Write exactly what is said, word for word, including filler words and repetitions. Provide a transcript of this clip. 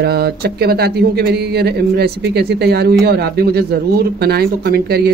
चख के बताती हूँ कि मेरी ये रेसिपी कैसी तैयार हुई है। और आप भी मुझे ज़रूर बनाएं तो कमेंट करिए।